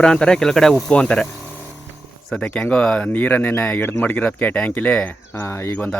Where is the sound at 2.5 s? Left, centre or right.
Left.